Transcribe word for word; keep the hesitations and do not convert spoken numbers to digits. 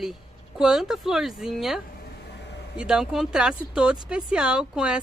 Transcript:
Quanta florzinha! E dá um contraste todo especial com essa.